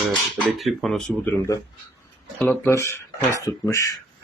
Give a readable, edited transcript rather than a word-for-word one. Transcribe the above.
Evet, elektrik panosu bu durumda. Halatlar pas tutmuş.